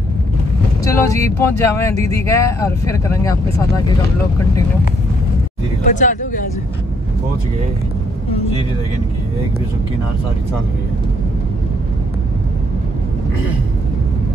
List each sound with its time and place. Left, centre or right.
0.8 s speech: centre
5.9 s speech: left
8.3 s speech: centre